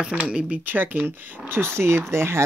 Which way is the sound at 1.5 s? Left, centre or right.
Right.